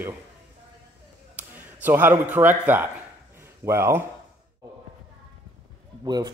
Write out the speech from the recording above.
So how do we correct that? Well, we've